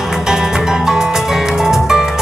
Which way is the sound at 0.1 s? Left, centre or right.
Centre.